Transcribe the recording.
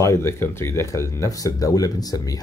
The country، داخل نفس الدولة، بنسميها.